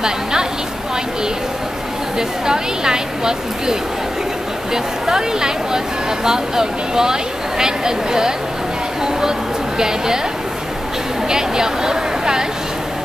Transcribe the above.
But not least point is, the storyline was good. The storyline was about a boy and a girl who work together to get their own crush.